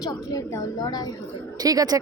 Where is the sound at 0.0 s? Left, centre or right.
Left.